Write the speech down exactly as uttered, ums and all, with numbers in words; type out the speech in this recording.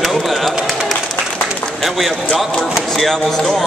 No left. And we have Doppler from Seattle Storm.